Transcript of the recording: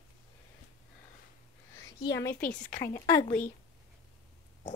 Yeah, my face is kind of ugly.